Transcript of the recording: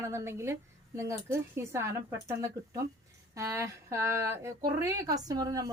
ആണെന്നുണ്ടെങ്കിൽ നിങ്ങൾക്ക് ഈ സാധനം പെട്ടെന്ന് കിട്ടും. കുറേ കസ്റ്റമർ നമ്മൾ.